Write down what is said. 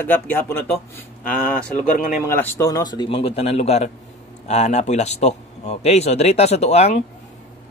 Sagap gihapon na to sa lugar nga na mga lasto, no. So di manggod tanan lugar napoy lasto. Okay, so dirita sa tuang.